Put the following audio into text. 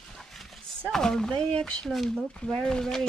So they actually look very, very